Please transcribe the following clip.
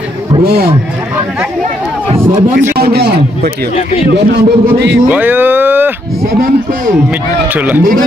र सदन कति हो? गयो। सदनको मिठो ल।